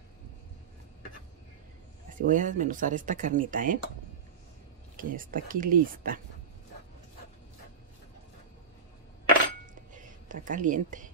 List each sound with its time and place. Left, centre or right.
2.0 s speech: right
4.9 s speech: right
9.9 s a woman's voice: right